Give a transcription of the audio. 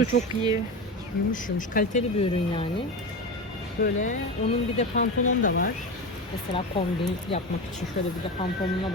Çok iyi. Yumuş yumuş, kaliteli bir ürün yani. Böyle onun bir de pantolon da var. Mesela kombin yapmak için şöyle bir de pantolonuna.